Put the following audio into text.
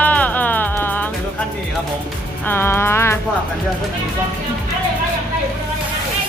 อเออเออ ในรถคันนี้ครับผม อ๋อ ว่ากันเรื่องคนนี้ก็